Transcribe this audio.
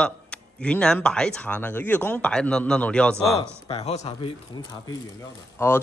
云南白茶那个月光白那种料子啊。 100号茶胚同茶胚原料的。哦。